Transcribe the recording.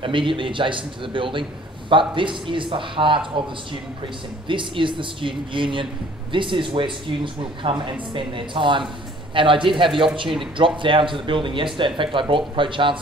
Immediately adjacent to the building. But this is the heart of the student precinct. This is the student union. This is where students will come and spend their time. And I did have the opportunity to drop down to the building yesterday. In fact, I brought the Pro-Chancellor.